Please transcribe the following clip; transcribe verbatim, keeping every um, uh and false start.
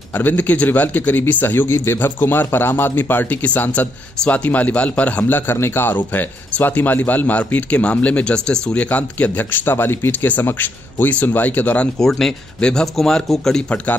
अरविंद केजरीवाल के करीबी सहयोगी विभव कुमार पर आम आदमी पार्टी की सांसद स्वाति मालीवाल पर हमला करने का आरोप है। स्वाति मालीवाल मारपीट के मामले में जस्टिस सूर्यकांत की अध्यक्षता वाली पीठ के समक्ष हुई सुनवाई के दौरान कोर्ट ने विभव कुमार को कड़ी फटकार।